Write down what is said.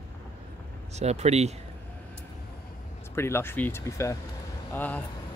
It's a pretty lush view, to be fair.